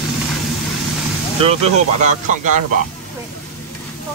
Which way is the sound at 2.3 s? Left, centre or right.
Right.